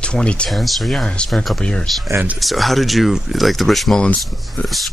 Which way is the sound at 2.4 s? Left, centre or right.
Centre.